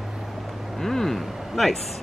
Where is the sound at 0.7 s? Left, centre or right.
Centre.